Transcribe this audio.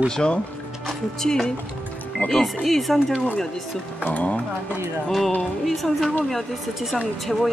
좋으셔? 좋지. 어떤? 이 이상 즐거움이 어디 있어? 어. 아들이랑. 이 이상 즐거움이 어디 있어? 지상 최고의.